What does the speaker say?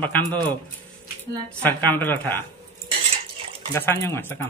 ᱵᱟᱠᱷᱟᱱ ᱫᱚ ᱥᱟᱠᱟᱢ ᱨᱮ ᱞᱟᱴᱷᱟᱜᱼᱟ᱾ ᱜᱟᱥᱟᱣ ᱧᱚᱜ ᱢᱮ ᱥᱟᱠᱟᱢ᱾